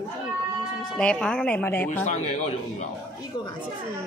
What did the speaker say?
Đẹp hả? Cái này mà đẹp hả? 生嘅嗰個肉牛。呢個顏色先。